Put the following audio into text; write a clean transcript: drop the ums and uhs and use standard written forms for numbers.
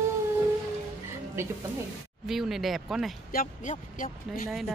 Để chụp tấm hình. View này đẹp quá này. Dốc dốc dốc. Đây đây đây.